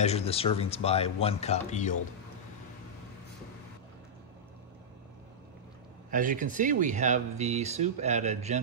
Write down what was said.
Measured the servings by 1 cup yield. As you can see, we have the soup at a gentle